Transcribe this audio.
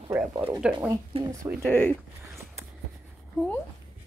For our bottle, don't we? Yes, we do.